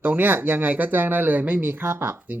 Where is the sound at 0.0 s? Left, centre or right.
Right.